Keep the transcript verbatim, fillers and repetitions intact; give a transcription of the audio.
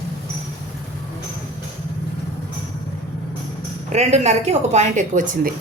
రెండున్నరకి ఒక పాయింట్ ఎక్కువ వచ్చింది.